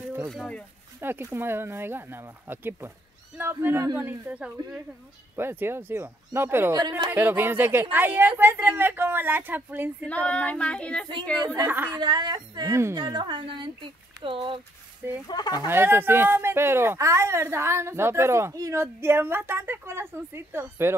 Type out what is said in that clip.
No, yo. Aquí como no se gana, va. Aquí pues. No, pero es bonito esa burbuja, ¿no? Pues sí, sí va. No, pero fíjense que... Ahí encuéntrenme como la Chapulincita. No, imagínense que necesidad de hacer, ya los andan en TikTok. Sí. Ajá, eso sí, pero... Ay, verdad, nosotros no, pero... Y nos dieron bastantes corazoncitos. Pero...